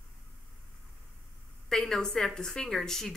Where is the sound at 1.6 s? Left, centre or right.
Centre.